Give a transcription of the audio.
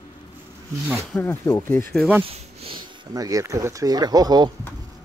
Na, hát jó késő van. Megérkezett végre. Ho-ho!